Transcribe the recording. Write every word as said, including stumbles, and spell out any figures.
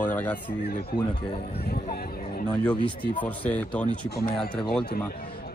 I ragazzi del Cuneo che non li ho visti forse tonici come altre volte, ma